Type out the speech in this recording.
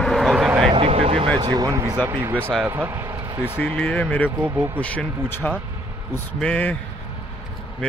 2019 पे भी मैं J1 visa पे US आया था, तो इसीलिए मेरे को वो क्वेश्चन पूछा, उसमें।